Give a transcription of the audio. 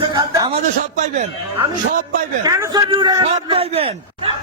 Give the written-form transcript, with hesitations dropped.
আমাদের সব পাইবেন, সব পাইবেন, সব পাইবেন।